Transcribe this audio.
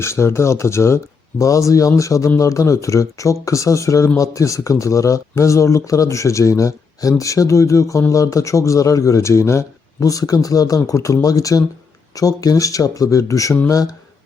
İşlerde atacağı bazı yanlış adımlardan ötürü çok kısa süreli maddi sıkıntılara ve zorluklara düşeceğine, endişe duyduğu konularda çok zarar göreceğine, bu sıkıntılardan kurtulmak için çok geniş çaplı bir düşünme.